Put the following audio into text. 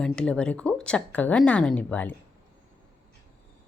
గంటల వరకు చక్కగా నాననివ్వాలి.